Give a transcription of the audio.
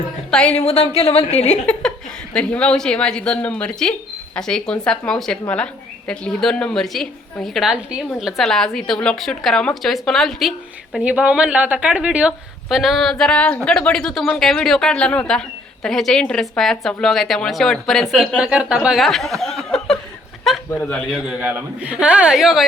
ताईने मुदाम केलं म्हणते नी. तर ही मावशी आहे माझी 2 नंबरची. अशा एकूण 7 मावशी आहेत मला, त्यातली ही 2 नंबरची. मग इकडं आलती, म्हटलं चला आज इथं ब्लॉग शूट करावं. मागच्या वेळेस पण आलती, पण ही भाऊ म्हणला होता काढ व्हिडिओ, पण जरा गडबडीत होतो म्हणून काय व्हिडिओ काढला नव्हता. तर ह्याच्या इंटरेस्ट पाय आजचा ब्लॉग आहे, त्यामुळे शेवटपर्यंत स्किप न करता बघा. बरं झालं, योग योग आला म्हणजे. हा, योगा.